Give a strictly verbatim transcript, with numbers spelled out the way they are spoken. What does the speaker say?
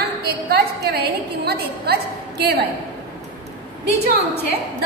એક જ કહેવાય, એની કિંમત એક જ કહેવાય. બીજો અંક છે.